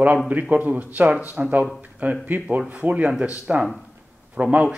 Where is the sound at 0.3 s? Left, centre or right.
Right.